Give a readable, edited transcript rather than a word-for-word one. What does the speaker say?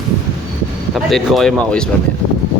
Update ko kayo mga kuys mamaya.